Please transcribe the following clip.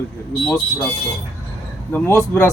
இருக்குது. இது மோஸ் பிராசோ. இந்த மோஸ்.